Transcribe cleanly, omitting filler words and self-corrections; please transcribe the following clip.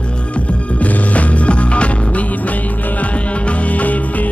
We made life.